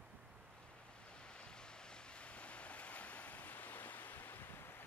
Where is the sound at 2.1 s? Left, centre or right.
Left.